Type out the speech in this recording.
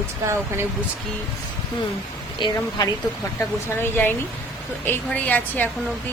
ফুচকা, ওখানে বুচকি, এরম ভারী তো ঘরটা গোছানোই যায়নি। তো এই ঘরেই আছি এখন অবধি।